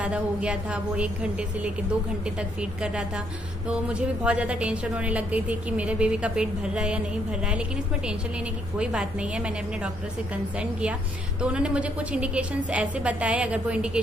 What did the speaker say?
ज़्यादा हो गया था, वो 1 घंटे से लेकर 2 घंटे तक फीड कर रहा था। तो मुझे भी बहुत ज़्यादा टेंशन होने लग गई थी कि मेरे बेबी का पेट भर रहा है या नहीं भर रहा है। लेकिन इसमें टेंशन लेने की कोई बात नहीं है। मैंने अपने डॉक्टर से कंसर्न किया तो उन्होंने मुझे कुछ इंडिकेशंस ऐसे बताए, अगर वो इंडिकेशन